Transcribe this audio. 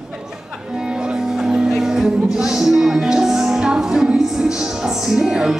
Condition just after we switched a snare.